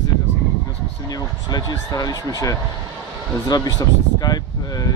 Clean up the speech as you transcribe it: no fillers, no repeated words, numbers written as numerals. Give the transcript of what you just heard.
W związku z tym nie mógł przylecieć. Staraliśmy się zrobić to przez Skype.